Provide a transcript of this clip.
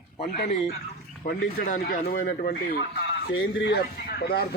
పంటని పండించడానికి అనువైనటువంటి సేంద్రియ పదార్థ.